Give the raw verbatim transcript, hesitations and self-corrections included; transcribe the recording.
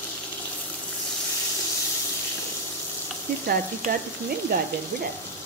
फिर साथ ही साथ इसमें गाजर भी डालेंगे।